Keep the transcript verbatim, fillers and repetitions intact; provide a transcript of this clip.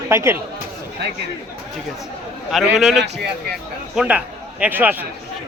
পাইকারি, ঠিক আছে। আর ওগুলো হলো কি? কোনটা একশো আশি।